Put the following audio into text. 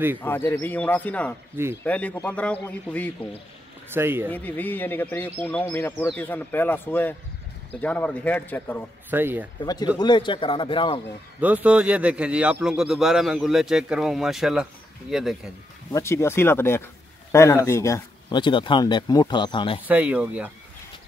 हाँ, जरे 20 हुण आसी ना। जी। पहली को 15 को, ई को 20 को। सही है। ई 20 यानी कि तरीक को 9 महीना पूरे थी सन, पहला सुए तो जानवर दी हेड चेक करो। सही है। ते बच्ची दे गुले चेक कराना भिरावां को। दोस्तों ये देखें जी, आप लोगों को दोबारा मैं गुल्ले चेक करवाऊं माशाल्लाह। ये देखें जी, बच्ची दी असीलत देख, पहलन ठीक है, बच्ची दा थान देख, मुठा दा थान है। सही हो गया।